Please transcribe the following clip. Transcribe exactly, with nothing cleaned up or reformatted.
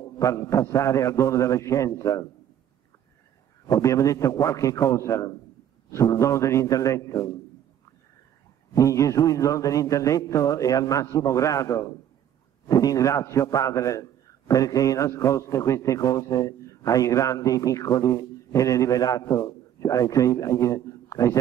Passare al dono della scienza. Abbiamo detto qualche cosa sul dono dell'intelletto. In Gesù il dono dell'intelletto è al massimo grado. Ti ringrazio, Padre, perché hai nascoste queste cose ai grandi e ai piccoli e le hai rivelato, cioè ai, ai, ai